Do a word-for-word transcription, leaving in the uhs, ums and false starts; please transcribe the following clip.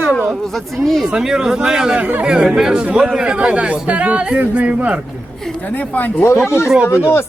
Зацініть. Самі розлили. Можете пробувати. Старалися. Хто попробує?